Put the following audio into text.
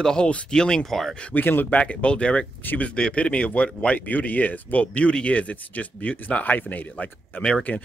The whole stealing part. We can look back at Bo Derek. She was the epitome of what white beauty is. Well, beauty is, it's just beauty. It's not hyphenated. Like American.